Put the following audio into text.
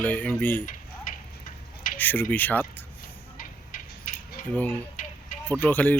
MV সুরভি 7 এবং পটুয়াখালীর।